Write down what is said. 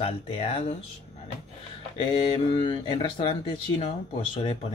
Salteados, ¿vale? En restaurante chino, pues suele poner.